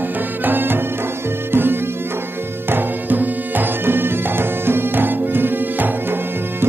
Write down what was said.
(no speech)